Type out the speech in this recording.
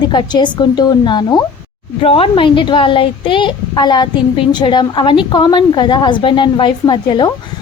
Cut చేసుకుంటూ ఉన్నాను. Broad minded వాళ్ళైతే అలా తినిపించడం అవన్నీ కామన్ కదా husband and wife మధ్యలో.